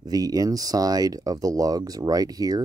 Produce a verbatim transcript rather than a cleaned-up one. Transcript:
The inside of the lugs right here.